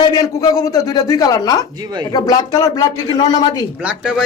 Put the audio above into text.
কুকা কবুতর দুইটা দুই কালার না? জি ভাই। একটা black colour, black কি নর না মাদি? ব্ল্যাকটা ভাই।